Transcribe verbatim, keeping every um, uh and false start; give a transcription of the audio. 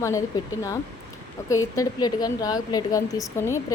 అనేది పెట్టిన. ఒక ఇత్తడి ప్లేట్ కానీ రాగి ప్లేట్ కానీ తీసుకొని.